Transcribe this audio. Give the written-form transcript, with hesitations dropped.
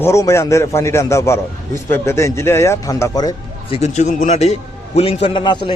গরমে আন্দের পানিটা আন্দা বারো হুইস পাইপটাতে ইঞ্জিলে আয়া ঠান্ডা করে চিকন চিকন গুনাটি কুলিং ফ্যানটা না চলে।